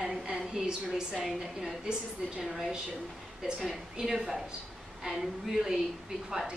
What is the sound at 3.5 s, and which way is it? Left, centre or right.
A woman's voice, centre.